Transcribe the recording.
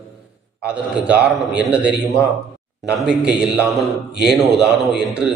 அதற்கு காரணம் என்ன தெரியுமா? நம்பிக்கை இல்லாமல் ஏனோ தானோ என்று.